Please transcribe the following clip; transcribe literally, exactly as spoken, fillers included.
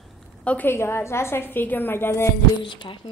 Okay guys, as I figured, my dad didn't do his packing.